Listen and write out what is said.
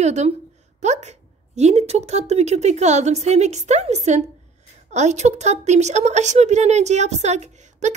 Bak, yeni çok tatlı bir köpek aldım. Sevmek ister misin? Ay çok tatlıymış ama aşımı bir an önce yapsak. Bak.